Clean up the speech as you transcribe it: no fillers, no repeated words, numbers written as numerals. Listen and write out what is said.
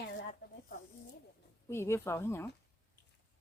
ลาจะไปเฝ้าอีเมเดี๋ยว ผู้หญิงไปเฝ้าให้หยัง